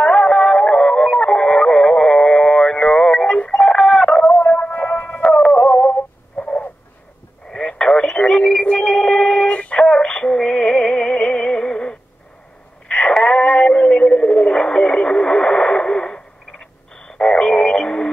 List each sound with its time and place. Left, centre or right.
0.0 s music: centre
4.4 s music: left
5.6 s synthetic singing: left
7.5 s radio: centre
9.5 s synthetic singing: left
12.8 s a sound: centre